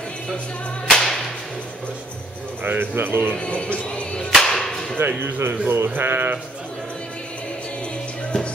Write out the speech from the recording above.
Alright, it's not little. He's not using his little half.